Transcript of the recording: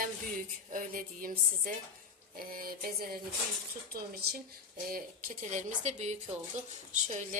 Büyük, öyle diyeyim size. Bezelerini büyük tuttuğum için ketelerimiz de büyük oldu. Şöyle.